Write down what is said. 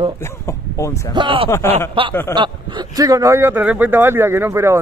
Onza. Chicos, no hay otra respuesta válida que no fuera.